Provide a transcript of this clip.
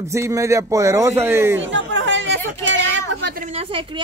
Sí, media poderosa y... Sí, no, pero él eso quiere, pues para terminarse de criar.